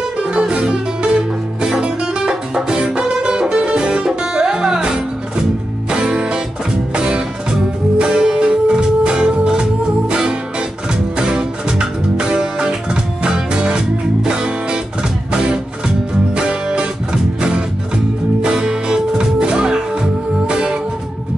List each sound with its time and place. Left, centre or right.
0.2 s music: right
16.3 s music: right